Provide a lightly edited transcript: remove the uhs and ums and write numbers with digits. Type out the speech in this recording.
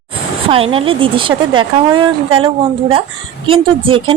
Finally দিদির সাথে দেখা হয়ে গেল বন্ধুরা, কিন্তু যেখানে।